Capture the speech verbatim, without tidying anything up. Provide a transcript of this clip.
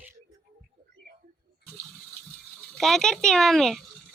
काय करते मामी?